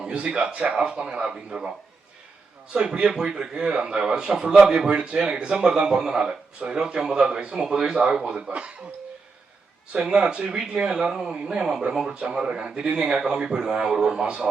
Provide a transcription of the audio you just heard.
Music ஆச்சே of பண்ணுங்கடா அப்படின்னு இருக்கும். ஸோ இப்படியே போயிட்டு இருக்கு. அந்த வருஷம் ஃபுல்லாக அப்படியே போயிடுச்சு. எனக்கு டிசம்பர் தான் பிறந்த நாள். ஸோ 29வது வயசு, 30 வயசு ஆக போகுது இப்போ. ஸோ என்ன ஆச்சு, வீட்லயும் எல்லாரும் இன்னும் இவன் பிரம்ம பிடிச்ச மாதிரி இருக்காங்க. திடீர்னு எங்க கிளம்பி போயிடுவேன் ஒரு ஒரு மாசம்.